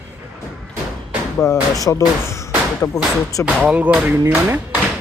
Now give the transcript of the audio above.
বা সদর, এটা পড়ছে হচ্ছে ভাওয়ালগড় ইউনিয়নে।